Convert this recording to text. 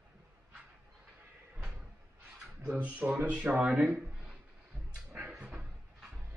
The sun is shining.